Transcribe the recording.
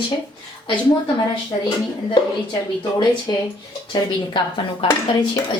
છે. અજમો તમારા શરીરની અંદર રહેલી ચરબી તોડે છે, ચરબીને કાપવાનું કામ કરે છે.